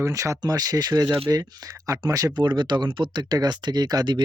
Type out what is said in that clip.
যখন 7 মাস শেষ হয়ে যাবে, 8 মাসে পড়বে, তখন প্রত্যেকটা গাছ থেকেই কাঁদি।